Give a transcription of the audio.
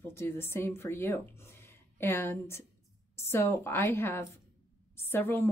Will do the same for you. And so I have several